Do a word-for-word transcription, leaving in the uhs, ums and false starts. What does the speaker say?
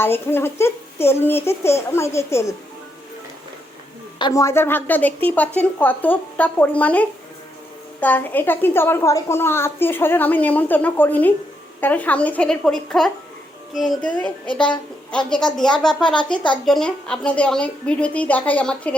আর এখানে হচ্ছে তেল নিয়েছে, তেল মানে যে তেল আর ময়দার ভাগটা দেখতেই পাচ্ছেন কতটা পরিমাণে। তা এটা কিন্তু আমার ঘরে কোনো আত্মীয় স্বজন আমি নেমন্তন্ন করিনি, কারণ সামনে ছেলের পরীক্ষা, কিন্তু এটা এক জায়গা দেওয়ার ব্যাপার আছে, তার জন্যে আপনাদের অনেক ভিডিওতেই দেখাই আমার ছেলে।